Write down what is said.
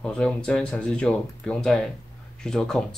哦，所以我们这边程式就不用再去做控制。